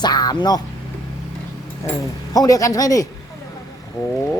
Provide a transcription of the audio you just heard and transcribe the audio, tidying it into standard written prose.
3เนาะ เออห้องเดียวกันใช่ไหมนี่ โอ้โห